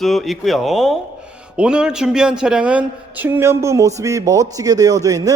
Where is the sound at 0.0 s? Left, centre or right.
Centre.